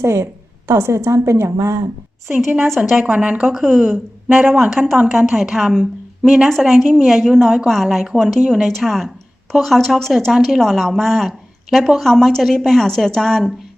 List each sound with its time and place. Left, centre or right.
0.0 s a woman's voice: right
2.2 s a woman's voice: centre
3.0 s a woman's voice: right; by 8.2 s centre
8.6 s a woman's voice: centre
12.0 s a woman's voice: centre